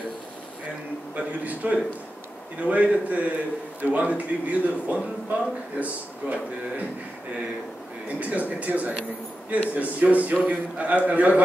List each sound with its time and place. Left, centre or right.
1.1 s a man's voice: right
8.2 s a man's voice: right